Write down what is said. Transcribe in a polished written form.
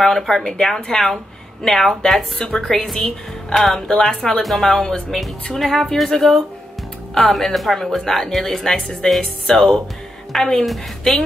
My own apartment downtown now. That's super crazy. The last time I lived on my own was maybe 2.5 years ago, and the apartment was not nearly as nice as this. So I mean,